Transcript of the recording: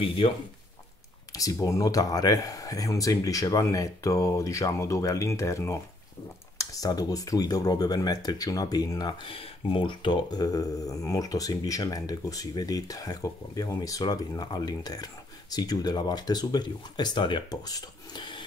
Video si può notare, è un semplice pannetto, diciamo, dove all'interno è stato costruito proprio per metterci una penna molto semplicemente così, vedete, ecco qua, abbiamo messo la penna all'interno, si chiude la parte superiore e state a posto.